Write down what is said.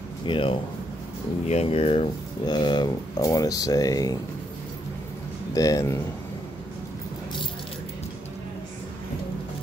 You know, younger, I want to say, than.